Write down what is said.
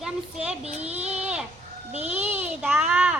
గమిస్తే be, Beeda.